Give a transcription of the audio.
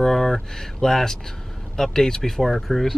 For our last updates before our cruise.